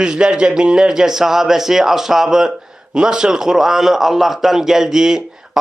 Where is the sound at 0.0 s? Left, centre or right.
Centre.